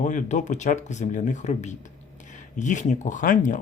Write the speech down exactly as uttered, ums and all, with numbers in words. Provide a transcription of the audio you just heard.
До початку земляних робіт. Їхнє кохання.